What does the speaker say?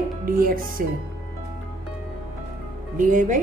Dx છે, DY by.